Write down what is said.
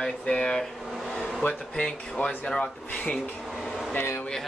Right there with the pink, always gotta rock the pink. And we